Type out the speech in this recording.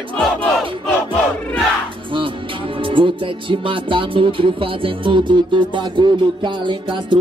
Vou até te matar no drill, fazendo do bagulho que Alencastro.